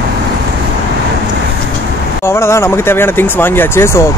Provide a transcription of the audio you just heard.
அவ்வளோதான், நமக்கு தேவையான திங்ஸ் வாங்கியாச்சு. ஸோ